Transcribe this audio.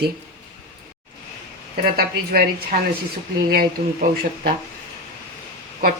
तर आता आपली ज्वारी छान अशी सुकलेली आहे, तुम्ही पाहू शकता.